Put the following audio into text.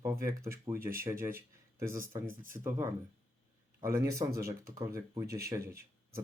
Powie, ktoś pójdzie siedzieć, ktoś zostanie zlicytowany. Ale nie sądzę, że ktokolwiek pójdzie siedzieć.